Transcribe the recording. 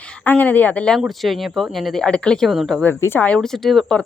അങ്ങനെ ദേ അതെല്ലാം കുടിച്ചു കഴിഞ്ഞപ്പോൾ ഞാനത് അടുക്കളയ്ക്ക് വന്നു കേട്ടോ. വെറുതെ ചായ കുടിച്ചിട്ട്.